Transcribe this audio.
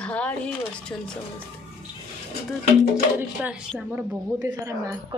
ଧାଡ଼ି ହେଇ ବସିଛନ୍ତି ସମସ୍ତେ। 2, 3, 4, 5। ଆମର ବହୁତ ସାରା ମାଙ୍କଡ଼।